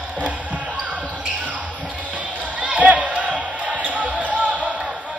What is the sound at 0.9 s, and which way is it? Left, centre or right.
Basketball bounce, right.